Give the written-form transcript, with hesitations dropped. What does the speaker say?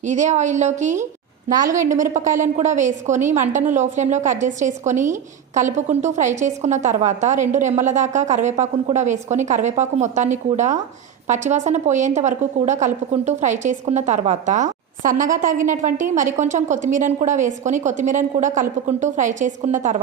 ఇదే ఆయిల్లోకి 4 ఎండుమిరపకాయలను కూడా వేసుకొని మంటను లో ఫ్లేమ్లోకి అడ్జస్ట్ చేసుకొని కలుపుకుంటూ ఫ్రై చేసుకున్న తర్వాత 2 రెమ్మల దాకా కరివేపాకును కూడా వేసుకొని కరివేపాకు మొత్తాన్ని కూడా పచ్చివాసన పోయేంత వరకు కూడా కలుపుకుంటూ ఫ్రై చేసుకున్న తర్వాత సన్నగా తరిగినటువంటి మరి కొంచెం కొత్తిమీరను కూడా వేసుకొని కొత్తిమీరను కూడా కలుపుకుంటూ ఫ్రై చేసుకున్న తర్వాత.